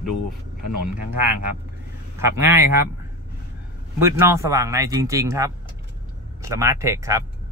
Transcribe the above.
ดูถนนข้างๆครับ ขับง่ายครับ มืดนอกสว่างในจริงๆครับ Smart Tech ครับ